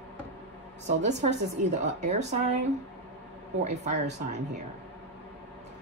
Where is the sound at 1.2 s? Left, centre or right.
Right.